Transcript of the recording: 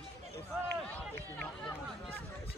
If you're not down.